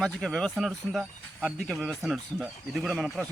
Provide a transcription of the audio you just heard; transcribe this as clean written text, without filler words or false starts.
సామాజిక వ్యవస్థ నడుస్తుందా, ఆర్థిక వ్యవస్థ నడుస్తుందా? ఇది కూడా మనం ప్రశ్న.